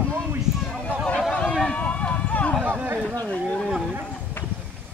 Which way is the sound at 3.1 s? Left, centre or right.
Left.